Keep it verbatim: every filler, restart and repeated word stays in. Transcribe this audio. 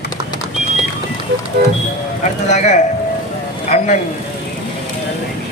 அடுத்ததாக அண்ணன்.